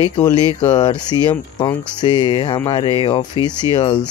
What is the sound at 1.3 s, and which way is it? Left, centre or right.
Speech, centre.